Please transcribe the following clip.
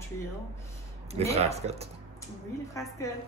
Les frères Scott. Oui, les frères Scott.